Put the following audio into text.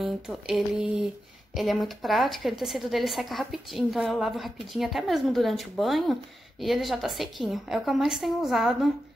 Ele é muito prático, o tecido dele seca rapidinho, então eu lavo rapidinho, até mesmo durante o banho, e ele já tá sequinho. É o que eu mais tenho usado.